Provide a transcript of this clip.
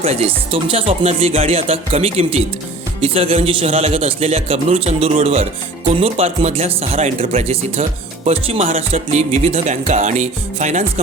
Enterprises, तुमच्या स्वप्नातली गाडी आता कमी किमतीत. इचलकरंजी शहरालगत असलेल्या कबनूर चंदूर रोडवर कोन्नूर पार्कमधल्या सहारा एंटरप्राइजेस इथं पश्चिम महाराष्ट्रातली विविध बँका आणि फायनान्स.